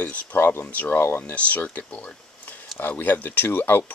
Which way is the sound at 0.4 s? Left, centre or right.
Left.